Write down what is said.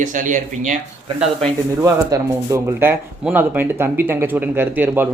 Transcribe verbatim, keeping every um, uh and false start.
தைரியசாலியாக இருப்பீங்க. ரெண்டாவது பாயிண்ட், நிர்வாகத்தனமும் உண்டு உங்கள்கிட்ட. மூணாவது பாயிண்ட், தம்பி தங்கச்சியுடன் கருத்து வேறுபாடு.